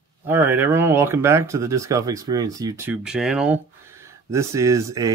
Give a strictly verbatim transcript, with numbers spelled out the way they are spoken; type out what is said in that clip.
All right, everyone, welcome back to the Disc Golf Experience YouTube channel. This is a